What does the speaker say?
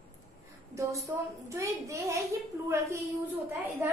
दोस्तों, जो ये दे है ये प्लूरल के यूज होता है। इधर।